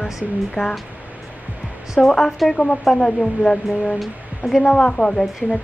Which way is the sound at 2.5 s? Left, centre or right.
Left.